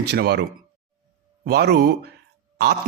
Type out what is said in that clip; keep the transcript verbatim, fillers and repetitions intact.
వారు. వారు ఆత్మ.